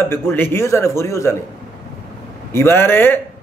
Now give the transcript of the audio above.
beggún lehíyo zane, foriyó zane. Ibáre